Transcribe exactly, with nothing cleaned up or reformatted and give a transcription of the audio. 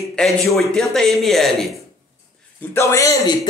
É de oitenta mililitros. Então ele